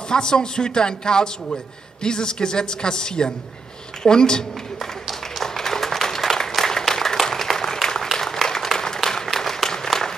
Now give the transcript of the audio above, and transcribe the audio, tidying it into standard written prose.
Verfassungshüter in Karlsruhe dieses Gesetz kassieren. Und